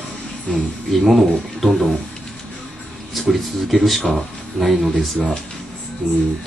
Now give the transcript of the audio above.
いいものをどんどん作り続けるしかないのですが、